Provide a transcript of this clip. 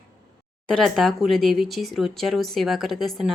तर आता कुलदेवीची रोजच्या रोज सेवा करत असताना.